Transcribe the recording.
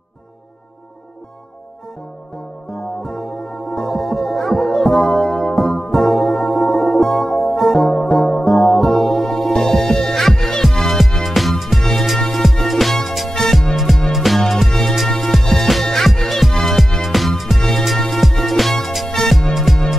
(no speech)